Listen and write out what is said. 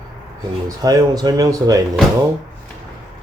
여기 사용 설명서가 있네요.